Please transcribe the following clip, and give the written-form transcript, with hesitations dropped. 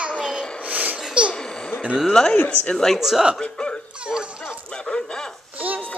It lights up.